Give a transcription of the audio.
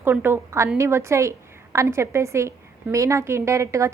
కుంటూ అన్నీ వచ్చాయి అని చెప్పేసి మీనాకి ఇండైరెక్ట్గా.